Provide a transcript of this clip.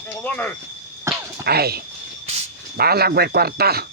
Ay, balag way kwarta.